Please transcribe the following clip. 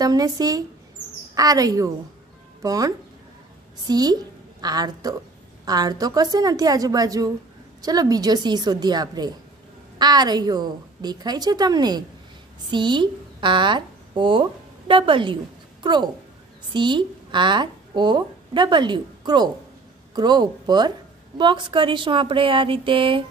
તમને સી? આ રહ્યો. પણ C R તો કશે નથી આજુબાજુ. ચલો, બીજો સી શોધીએ આપણે. આ રહ્યો, દેખાય છે તમને? CROW, crow. CROW, crow. Crow ઉપર બોક્સ કરીશું આપણે આ રીતે.